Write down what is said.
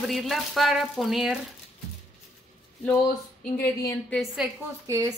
Abrirla para poner los ingredientes secos, que es